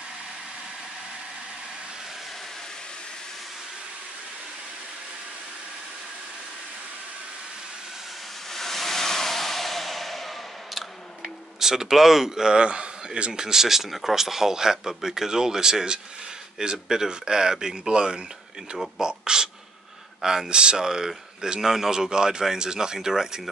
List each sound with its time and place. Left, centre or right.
8.5 s a sound: centre
11.6 s a man's voice: centre
20.4 s a man's voice: right